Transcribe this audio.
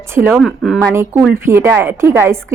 ছিল মানে কুলফি, এটা ঠিক আইসক্রিম।